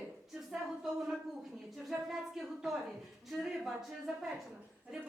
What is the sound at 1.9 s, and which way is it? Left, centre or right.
A woman's voice, centre.